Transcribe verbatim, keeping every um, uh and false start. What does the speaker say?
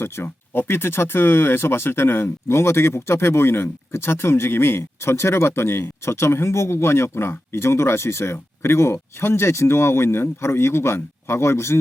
었죠. 업비트 차트에서 봤을 때는 무언가 되게 복잡해 보이는 그 차트 움직임이 전체를 봤더니 저점 횡보 구간이었구나, 이 정도로 알 수 있어요. 그리고 현재 진동하고 있는 바로 이 구간, 과거에 무슨